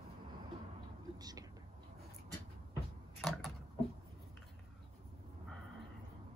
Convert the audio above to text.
Just.